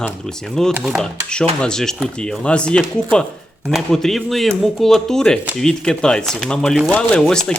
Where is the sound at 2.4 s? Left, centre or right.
Left.